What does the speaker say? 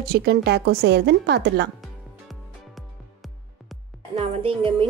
Chicken taco செய்கிறதுன்னு பார்த்துடலாம். நான் வந்து இங்கே.